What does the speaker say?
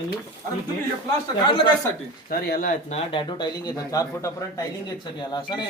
अरे, तुम्ही हे प्लास्टर काढलं कशासाठी? सर, याला आहेत ना डॅडो टायलिंग येतात, 4 फुटापर्यंत टायलिंग येत सर याला, असं नाही.